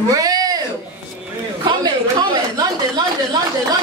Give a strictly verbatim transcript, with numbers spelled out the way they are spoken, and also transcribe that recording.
Real. Come in, come in, London, London, London, London.